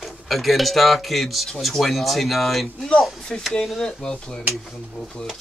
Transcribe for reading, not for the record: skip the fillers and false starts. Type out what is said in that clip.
Against our kids, 29. Not 15, is it? Well played, Ethan. Well played.